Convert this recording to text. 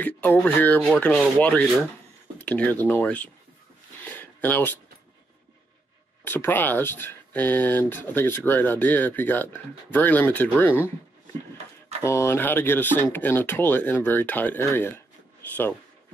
Over here working on a water heater. You can hear the noise. And I was surprised, and I think it's a great idea if you got very limited room, on how to get a sink and a toilet in a very tight area. So.